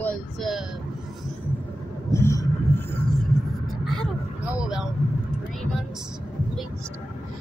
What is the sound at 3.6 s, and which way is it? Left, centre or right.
Vehicle, centre.